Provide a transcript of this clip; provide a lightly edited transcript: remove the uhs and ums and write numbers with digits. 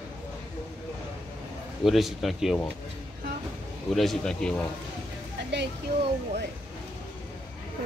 What does you think you want? Huh? What does you think you want? I think you want.